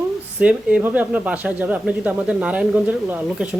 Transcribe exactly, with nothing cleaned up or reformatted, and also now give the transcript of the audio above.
Same এইভাবে আপনার বাসায় যাবে। আপনি যদি আমাদের নারায়ণগঞ্জের লোকেশন।